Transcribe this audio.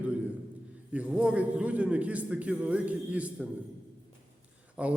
І говорить людям якісь такі великі істини. Але